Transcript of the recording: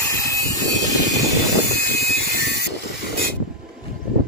(no speech)